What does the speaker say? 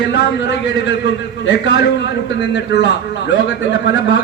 എല്ലാ നെറികേടുകൾക്കും എക്കാലവും കൂട്ടുനിന്നിട്ടുള്ള ലോകത്തിന്റെ പല.